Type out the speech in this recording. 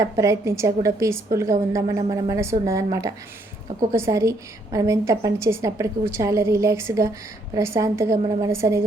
ప్రయత్నించా కూడా పీస్ఫుల్గా ఉందామన్న మన మనసు ఉన్నదన్నమాట. ఒక్కొక్కసారి మనం ఎంత పని చేసినప్పటికీ కూడా చాలా రిలాక్స్గా, ప్రశాంతంగా మన మనసు అనేది.